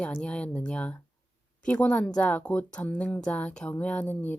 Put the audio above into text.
아니하였느냐. 피곤한 자 곧 전능자 경외하는.